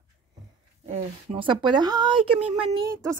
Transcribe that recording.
No se puede, ay, que mis manitos.